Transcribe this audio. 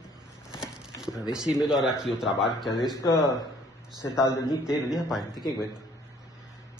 Pra ver se melhorar aqui o trabalho, porque às vezes fica sentado o dia inteiro ali, rapaz, não tem quem aguenta.